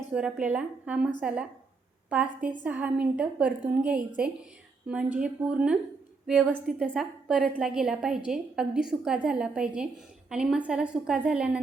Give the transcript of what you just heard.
गॅसवर आपल्याला हा मसाला 5 ते 6 मिनटं परतून घ्यायचे, म्हणजे हे पूर्ण व्यवस्थित असा परतला गेला पाहिजे, अगदी सुका झाला पाहिजे. आणि मसाला सुका झाल्यानंतर.